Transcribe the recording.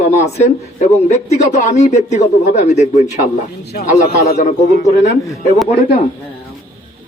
আছেন এবং আমি ব্যক্তিগতভাবে আমি দেখবো ইনশাআল্লাহ। আল্লাহ তাআলা যেন কবুল করে নেন। এবং পরেটা।